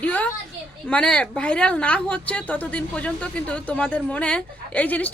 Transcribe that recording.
Video মানে viral না হচ্ছে ততদিন পর্যন্ত কিন্তু তোমাদের মনে এই জিনিসটা।